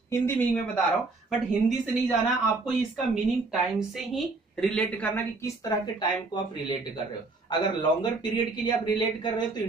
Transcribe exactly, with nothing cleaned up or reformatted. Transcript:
Hindi meaning में बता रहा हूं, बट हिंदी से नहीं जाना आपको, इसका मीनिंग टाइम से ही रिलेट करना कि किस तरह के टाइम को आप रिलेट कर रहे हो। अगर लॉन्गर पीरियड के लिए आप रिलेट कर रहे हो तो।